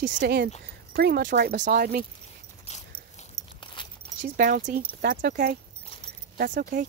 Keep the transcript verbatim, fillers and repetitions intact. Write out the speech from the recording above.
She's staying pretty much right beside me. She's bouncy, but that's okay. That's okay.